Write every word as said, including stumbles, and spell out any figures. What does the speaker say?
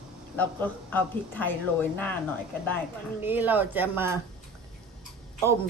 เราก็เอาพริกไทยโรยหน้าหน่อยก็ได้ค่ะวันนี้เราจะมา ต้ม